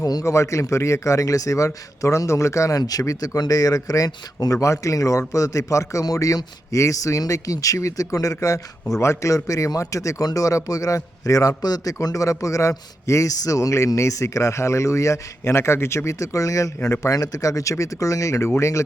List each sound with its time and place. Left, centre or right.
0.0 s a man's voice: left